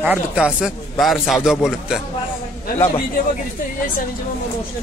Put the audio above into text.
Har bittasi bari savdo bo'libdi. Laba.